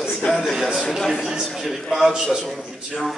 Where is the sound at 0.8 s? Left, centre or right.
Centre.